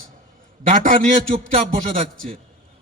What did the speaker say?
Data নিয়ে চুপচাপ বসে থাকছে।